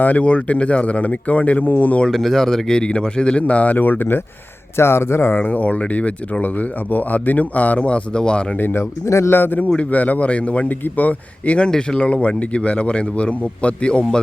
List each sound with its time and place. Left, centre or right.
0.0 s a man's voice: left
2.0 s speech: centre; by 4.2 s left
4.8 s speech: left
5.4 s speech: left
8.5 s speech: left
8.8 s speech: left
9.3 s a man's voice: left